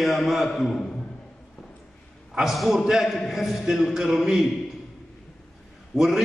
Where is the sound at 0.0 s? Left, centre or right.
Centre.